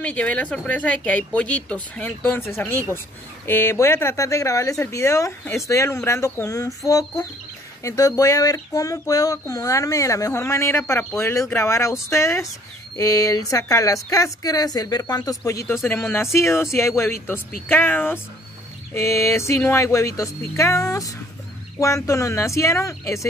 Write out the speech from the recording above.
Me llevé la sorpresa de que hay pollitos. Entonces, amigos, voy a tratar de grabarles el video. Estoy alumbrando con un foco. Entonces voy a ver cómo puedo acomodarme de la mejor manera para poderles grabar a ustedes. El sacar las cáscaras, el ver cuántos pollitos tenemos nacidos, si hay huevitos picados, si no hay huevitos picados, cuánto nos nacieron. Ese.